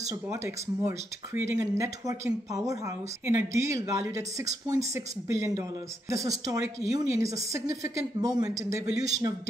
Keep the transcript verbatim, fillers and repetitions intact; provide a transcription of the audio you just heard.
Robotics merged, creating a networking powerhouse in a deal valued at six point six billion dollars. This historic union is a significant moment in the evolution of